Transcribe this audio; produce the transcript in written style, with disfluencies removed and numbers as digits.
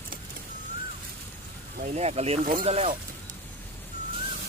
ไม่แรกก็เรียนผมซะแล้ว